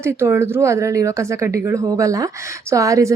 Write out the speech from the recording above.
ತೊಳೆದ್ರೂ ಅದರಲ್ಲಿರೋ ಕಸ ಕಡ್ಡಿಗಳು ಹೋಗಲ್ಲ. ಸೊ ಆ ರೀಸನ್.